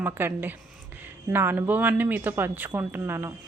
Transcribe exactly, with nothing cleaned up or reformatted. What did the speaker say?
నమ్మకండి. నా అనుభవాన్ని మీతో పంచుకుంటున్నాను.